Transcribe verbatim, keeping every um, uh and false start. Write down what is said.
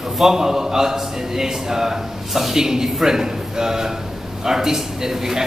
Perform our arts, it is uh, something different uh, artists that we have.